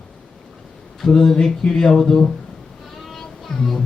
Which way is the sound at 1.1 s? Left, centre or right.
Left.